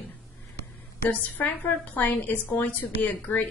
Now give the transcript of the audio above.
The Frankfurt plane is going to be a great